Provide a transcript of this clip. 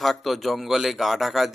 থাকতো জঙ্গলে গা ঢাকা।